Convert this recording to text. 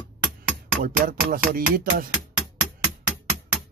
Golpear por las orillitas.